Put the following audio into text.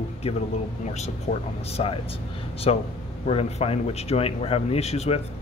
give it a little more support on the sides. So we're going to find which joint we're having the issues with.